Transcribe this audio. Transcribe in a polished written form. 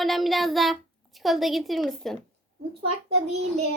Oradan biraz daha çikolata getirir misin? Mutfakta değilim.